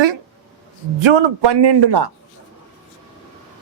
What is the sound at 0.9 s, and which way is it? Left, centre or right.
A man's voice, right.